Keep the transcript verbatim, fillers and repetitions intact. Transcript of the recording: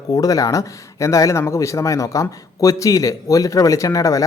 കൂടുതലാണ്. എന്തായാലും നമുക്ക് വിശദമായി നോക്കാം. കൊച്ചിയിൽ ഒരു ലിറ്റർ വെളിച്ചെണ്ണയുടെ വില.